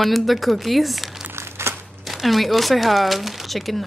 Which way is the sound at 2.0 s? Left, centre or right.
Centre.